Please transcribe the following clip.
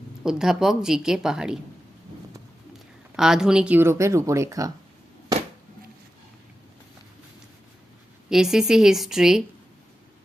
অধ্যাপক জি.কে পাহাড়ি। আধুনিক ইউরোপের রূপরেখা। SSC history.